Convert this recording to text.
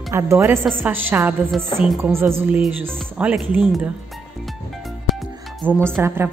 Adoro essas fachadas assim com os azulejos. Olha que linda! Vou mostrar para